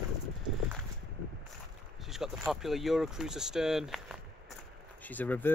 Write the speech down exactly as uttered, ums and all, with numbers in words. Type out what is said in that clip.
She's got the popular Eurocruiser stern. She's a reverse.